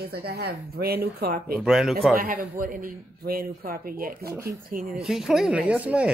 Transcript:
It's like I have brand new carpet. Brand new carpet. That's why I haven't bought any brand new carpet yet, because you keep cleaning it. Keep cleaning it, yes, ma'am.